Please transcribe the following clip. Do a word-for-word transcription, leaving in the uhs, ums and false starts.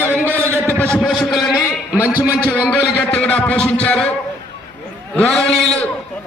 ఒంగోలు జట్టు పశు పోషకులని మంచి మంచి ఒంగోలు జట్టు కూడా పోషించారు గౌరవనీయులు.